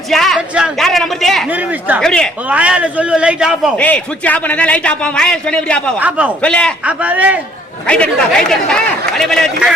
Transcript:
யார நம்புறது? நிரூபிச்சிட்டான். எப்படி? வாயால சொல்லுவ, லைட் ஆஃப் ஆகும். ஏய், சுவிட்ச் ஆஃப் பண்ணாதான் லைட் ஆஃப் ஆகும். வாயால சொன்ன எப்படி ஆஃப் ஆகும்? ஆஃப் ஆகும். சொல்லு. ஆஃப் ஆவே. கை தட்டுப்பா, கை தட்டுப்பா. பலே பலே.